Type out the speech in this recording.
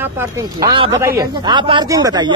Parking की। हाँ बताइए, आप पार्किंग बताइए।